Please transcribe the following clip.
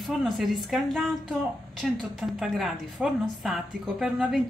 Il forno si è riscaldato, 180 gradi, forno statico per una